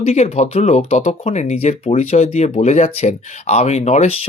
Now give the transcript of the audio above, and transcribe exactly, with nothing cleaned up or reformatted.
দিকের ভদ্রলোক ততক্ষণে নিজের পরিচয় দিয়ে বলে যাচ্ছেন, আমি নরেশ।